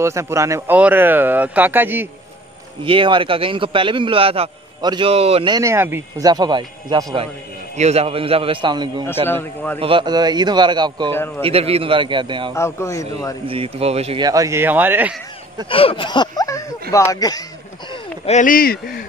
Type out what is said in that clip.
दोस्त हैं पुराने। और काका जी, ये हमारे काका, इनको पहले भी मिलवाया था। और जो नए नए हैं अभी हुज़ैफा भाई, ये हुज़ैफा भाई, अस्सलाम वालेकुम। ईद मुबारक आपको। इधर भी ईद मुबारक कहते हैं आप। आपको भी ईद मुबारक। जी, तो बहुत बहुत शुक्रिया। और ये हमारे बाग अली।